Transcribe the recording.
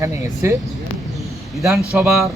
এখানে এসে বিধানসভার।